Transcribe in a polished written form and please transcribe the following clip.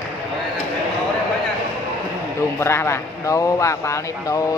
ទូមប្រាស់បាទដូបាទបាល់នេះដូ។